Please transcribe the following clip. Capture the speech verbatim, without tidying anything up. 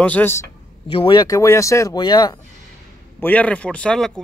Entonces, yo voy a, ¿qué voy a hacer? Voy a, voy a reforzar la cubierta.